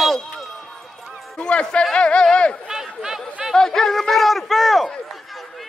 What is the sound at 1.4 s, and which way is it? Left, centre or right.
Speech, left.